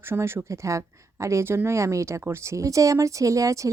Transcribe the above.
সময় সুখে থাক, আর এজন্যই আমি এটা করছি। আমি চাই আমার ছেলে আর ছেলে।